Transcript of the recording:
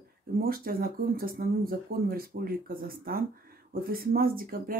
Вы можете ознакомиться с основным законом Республики Казахстан от 18 декабря.